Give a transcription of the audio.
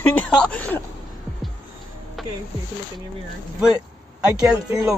No. Okay, you can look in your mirror. But I can't see the